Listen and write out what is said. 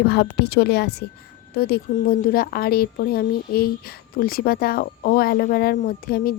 ভাবটি চলে আসে। তো দেখুন বন্ধুরা, আর এরপরে আমি এই তুলসী পাতা ও অ্যালোভেরার মধ্যে আমি।